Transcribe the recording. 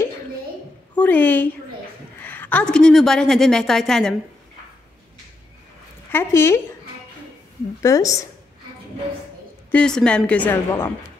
Today. Hooray. Hooray. Ad günün mübarək nə deməkdir, Aytənim? Happy Birthday. Happy birthday. Düzdür, mənim gözəl balam.